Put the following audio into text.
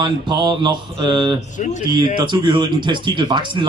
Ein paar noch die dazugehörigen Testikel wachsen.